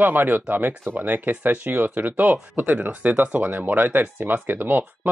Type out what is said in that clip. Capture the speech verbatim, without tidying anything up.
マリオット、アメックスとかね、決済修行すると、ホテルのステータスとかね、もらえたりしますけども、まあ、